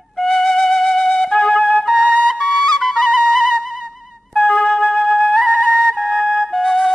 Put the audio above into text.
(no speech)